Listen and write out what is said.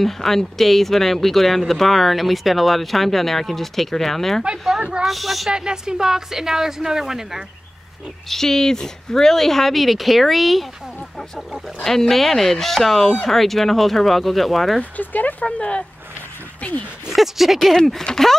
On days when we go down to the barn and we spend a lot of time down there, I can just take her down there. My bird rock left that nesting box and now there's another one in there. She's really heavy to carry and manage. So, all right, do you want to hold her while I go get water? Just get it from the thingy. This chicken, help!